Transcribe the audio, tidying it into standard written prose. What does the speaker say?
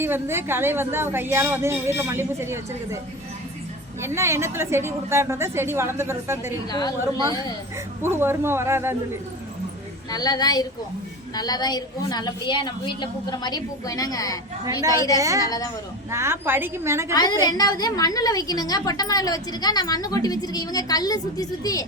வந்து கலை வந்து அவ கையால் வந்து எங்கள் வீட்டில் மல்லிகைப்பூ செடி வச்சிருக்குது. என்ன எண்ணத்தில் செடி கொடுத்தான்றதை செடி வளர்ந்த பிறகு தான் தெரியும். பூ வருமா பூ வருமா வராதான்னு சொல்லி. நல்லா தான் இருக்கும், நல்லா தான் இருக்கும். நல்லபடியா நம்ம வீட்டுல பூக்குற மாதிரியே பூக்கும். என்னங்க, என் கைராசி நல்லா தான் வரும். நான் படிக்க மெனக்கெட்டு. அது ரெண்டாவது மண்ணுல வைக்கணுங்க. பொட்டை மண்ணுல வச்சிருக்கேன் நான், மண்ணு கொட்டி வச்சிருக்கேன். இவங்க கல்லு சுத்தி சுத்தி.